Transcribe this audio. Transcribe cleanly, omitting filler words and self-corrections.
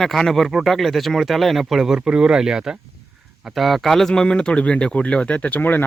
खाणं भरपूर टाकलं, त्याच्यामुळे त्याला आहे ना फळं भरपूर येऊ राहिले आता. आता कालच मम्मीनं थोडी भेंड्या खोडल्या होत्या, त्याच्यामुळे ना.